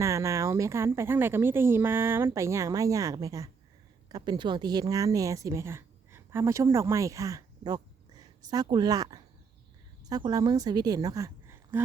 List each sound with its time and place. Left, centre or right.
0.0 s a woman's voice: centre